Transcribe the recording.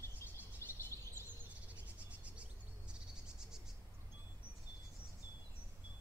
(no speech)